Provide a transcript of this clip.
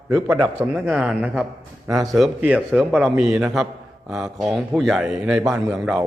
หรือประดับสำนักงานนะครับนะเสริมเกียรติเสริมบารมีนะครับ ของผู้ใหญ่ในบ้านเมืองเรา